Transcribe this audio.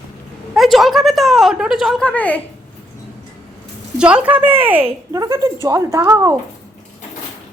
এই জল খাবে তো ডোডো, জল খাবে, জল খাবে। ডোডোকে একটু জল দাও।